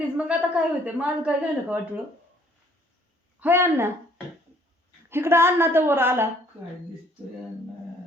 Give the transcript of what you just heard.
मग आता काय होतंय? माझं काय झालं का वाटलं? होय अण्णा, इकडं अण्णा तर वर आला. काय दिसतोय अण्णा?